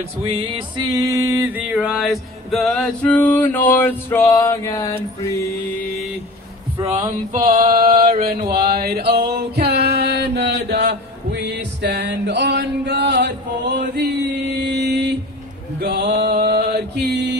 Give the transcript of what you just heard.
We see thee rise, the true north strong and free. From far and wide, O Canada, we stand on guard for thee. God keep.